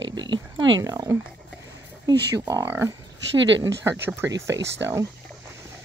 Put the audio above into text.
Baby. I know. Yes, you are. She didn't hurt your pretty face, though.